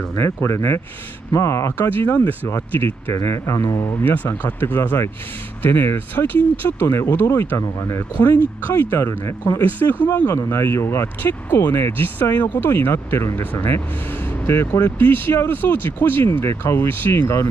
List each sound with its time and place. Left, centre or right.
0.1 s speech: left
3.6 s speech: left
4.0 s speech: left